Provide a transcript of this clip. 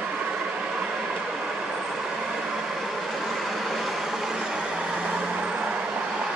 (no speech)